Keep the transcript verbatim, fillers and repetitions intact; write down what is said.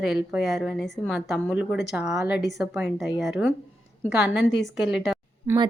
వెళ్ళిపోయారు అనేసి మా తమ్ముళ్ళు కూడా చాలా డిసప్పాయింట్ అయ్యారు. ఇంకా అన్నం తీసుకెళ్ళేట మా.